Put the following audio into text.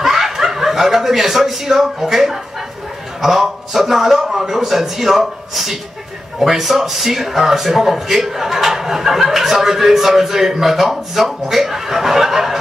Alors, regardez bien ça ici, là, OK? Alors, ce plan-là, en gros, ça dit, là, si. Bon, ben ça, si, c'est pas compliqué. Ça veut dire, mettons, disons, OK?